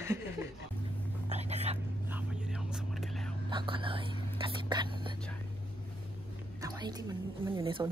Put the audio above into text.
อะไรนะครับ เรามาอยู่ในห้องสมุดกันแล้ว เราก็เลยกระซิบกัน ใช่ แต่ว่าจริงๆมันอยู่ในโซน